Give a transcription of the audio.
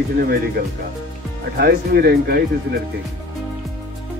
इसने मेडिकल का 28वीं रैंक आई थी उस लड़के की।